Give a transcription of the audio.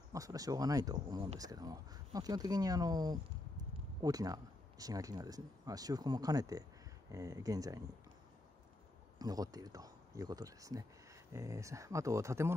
それはしょうがないと思うんですけども、基本的に大きな石垣がですね、修復も兼ねて、現在に残っているということですね。あと建物。